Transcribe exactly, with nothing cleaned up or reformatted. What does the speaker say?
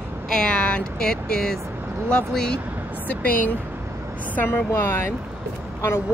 And it is lovely sipping summer wine on a